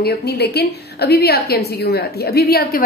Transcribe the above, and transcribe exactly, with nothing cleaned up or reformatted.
अपनी, लेकिन अभी भी आपके एमसीक्यू में आती है, अभी भी आपके।